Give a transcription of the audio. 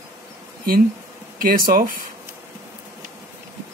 In case of